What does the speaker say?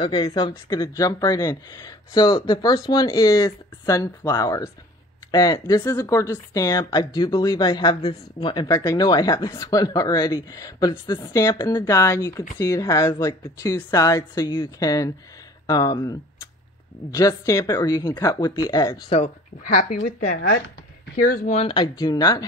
Okay, so I'm just going to jump right in. So the first one is Sunflowers. And this is a gorgeous stamp. I do believe I have this one. In fact, I know I have this one already. But it's the stamp and the die. And you can see it has like the two sides, so you can just stamp it or you can cut with the edge. So happy with that. Here's one I do not